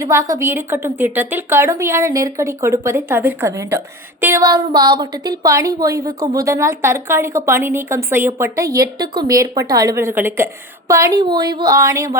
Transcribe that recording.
நிர்வாக வீடு கட்டும் திட்டத்தில் கடுமையான நெருக்கடி கொடுப்பதை தவிர்க்க வேண்டும். திருவாரூர் மாவட்டத்தில் பணி ஓய்வுக்கு முதல் நாள் தற்காலிக பணி நீக்கம் செய்யப்பட்ட 8க்கும் மேற்பட்ட அலுவலர்களுக்கு பணி ஓய்வு ஆணையம்.